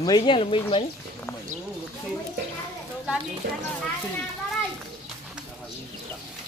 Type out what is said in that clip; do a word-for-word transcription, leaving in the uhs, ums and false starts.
មីងល្មីងមិញ។